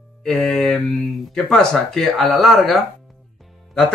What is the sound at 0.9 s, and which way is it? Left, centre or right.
Speech, centre.